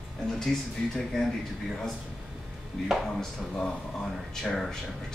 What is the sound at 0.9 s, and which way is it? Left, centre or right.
Speech, centre.